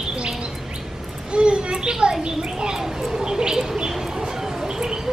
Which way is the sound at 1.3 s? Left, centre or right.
Right.